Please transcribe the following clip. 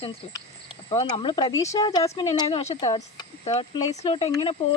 അപ്പോൾ നമ്മൾ പ്രതീക്ഷ ജാസ്മിൻ എന്നായിരുന്നു. പക്ഷേ തേർഡ് പ്ലേസിലോട്ട് എങ്ങനെ പോയി?